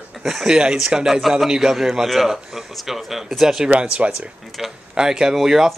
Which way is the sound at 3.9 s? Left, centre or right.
Right.